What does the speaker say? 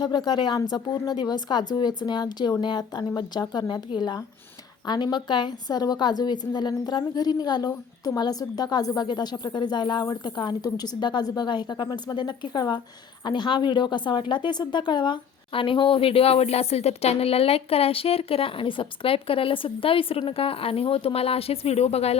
अशा प्रकारे आमचा पूर्ण दिवस काजू वेचण्यात, जेवण्यात आणि मज्जा करण्यात गेला. आणि मग काय, सर्व काजू वेचून झाल्यानंतर आम्ही घरी निघालो. तुम्हालासुद्धा काजूबागेत अशा प्रकारे जायला आवडतं का? आणि तुमचीसुद्धा काजूबाग आहे का? कमेंट्समध्ये नक्की कळवा. आणि हा व्हिडिओ कसा वाटला ते सुद्धा कळवा. आणि हो, व्हिडिओ आवडला असेल तर चॅनलला लाईक करा, शेअर करा आणि सबस्क्राईब करायलासुद्धा विसरू नका. आणि हो, तुम्हाला असेच व्हिडिओ बघायला.